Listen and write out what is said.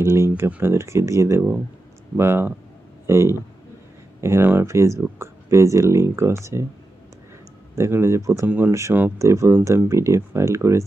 Link আপনাদেরকে দিয়ে দেব, বা এই এখানে আমার ফেসবুক পেজের লিঙ্কও আছে। দেখুন, এই যে প্রথম খণ্ড সমাপ্ত, এই পর্যন্ত আমি পিডিএফ ফাইল করেছি।